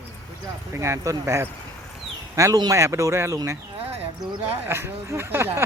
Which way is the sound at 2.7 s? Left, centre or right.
Right.